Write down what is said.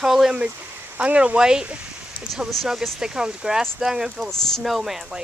Totally amazing. I'm gonna wait until the snow gets thick on the grass, then I'm gonna build a snowman later.